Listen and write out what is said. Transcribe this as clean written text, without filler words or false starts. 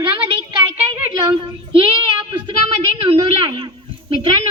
वर्गामध्ये काय काय घडलं हे या पुस्तकामध्ये नोंदवलं आहे. मित्रांनो.